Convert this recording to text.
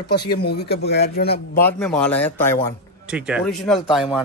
पास ये मूवी के बगैर जो है ना बाद में माल आया ताइवान, ठीक है, ओरिजिनल ताइवान।